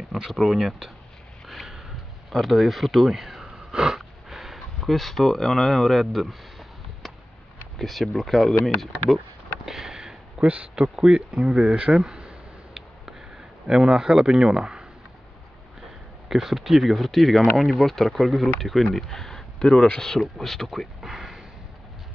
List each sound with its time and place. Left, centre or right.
0.1 s speech: centre
1.5 s sniff: centre
2.3 s speech: centre
7.8 s speech: centre
9.7 s sniff: centre
10.4 s speech: right
12.0 s a sound: centre
13.7 s speech: centre
16.3 s speech: centre